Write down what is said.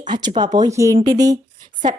అచ్చిపాపో ఏంటిది?